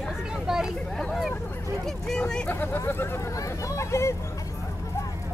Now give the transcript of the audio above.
Let's go, buddy. Come on. You can do it. Come on, dude.